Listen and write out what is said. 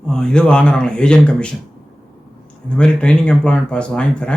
இது வாங்குறாங்களா, agent commission. இந்த மாதிரி training employment pass வாங்கி தரேன்.